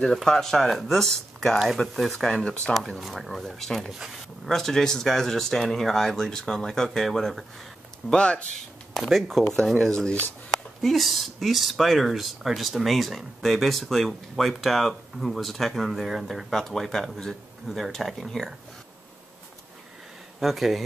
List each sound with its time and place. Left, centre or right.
0.1 s speech: centre
2.7 s speech: centre
8.1 s speech: centre
8.9 s speech: centre
9.8 s speech: centre
10.8 s speech: centre
20.3 s speech: centre